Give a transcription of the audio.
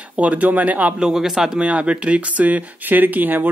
और जो मैंने आप लोगों के साथ में यहाँ पे ट्रिक्स शेयर की हैं वो।